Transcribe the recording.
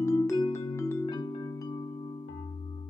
(no speech)